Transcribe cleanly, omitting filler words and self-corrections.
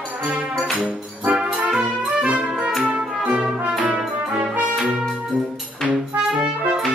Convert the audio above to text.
(no speech)